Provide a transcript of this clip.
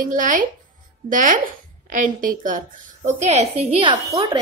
Line, then anti curve. Okay, ऐसे ही आपको।